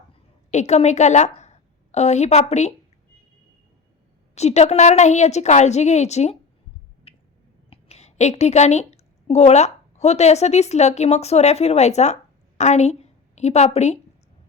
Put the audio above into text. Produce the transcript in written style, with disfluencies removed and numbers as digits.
एकमेकाला ही पापडी चिटकणार नाही याची काळजी घ्यायची. एक ठिकाणी गोळा होते असं दिसलं की मग सोऱ्या फिरवायचा आणि ही पापडी.